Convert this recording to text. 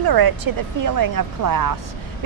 It to the feeling of class.